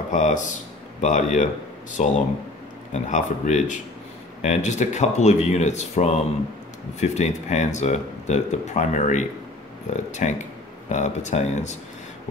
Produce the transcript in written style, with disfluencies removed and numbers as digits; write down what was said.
Pass, Bardia, Sollum, and Harford Ridge, and just a couple of units from the 15th Panzer, the primary tank battalions,